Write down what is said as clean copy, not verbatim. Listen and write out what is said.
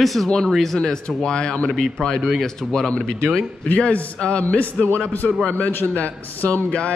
This is one reason as to why I'm gonna be probably doing as to what I'm gonna be doing. If you guys missed the one episode where I mentioned that some guy